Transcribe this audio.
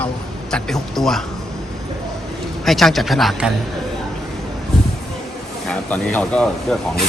จัดไป 6 ตัว ให้ช่างจับฉลากกัน ครับ ตอนนี้เราก็เลือกของ